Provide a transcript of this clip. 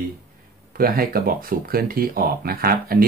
เพื่อให้กระบอกสูบเคลื่อนที่ออกนะครับ อันนี้